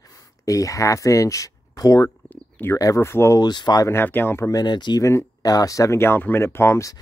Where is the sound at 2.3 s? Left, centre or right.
Left.